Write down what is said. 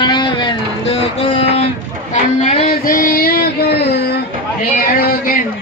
వెందుకు కన్నడ చేయకు నీ అడుగిన్.